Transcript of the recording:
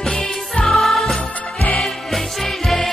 Nisan hep neşeyle.